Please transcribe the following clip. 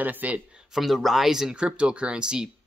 Benefit from the rise in cryptocurrency.